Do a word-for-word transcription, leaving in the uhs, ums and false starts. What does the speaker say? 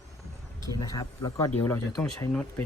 โอเคนะครับ แล้วก็เดี๋ยวเราจะต้องใช้น็อตเป็น